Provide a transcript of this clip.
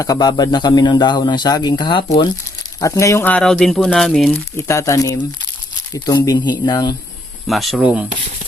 Nakababad na kami ng dahon ng saging kahapon at ngayong araw din po namin itatanim itong binhi ng mushroom.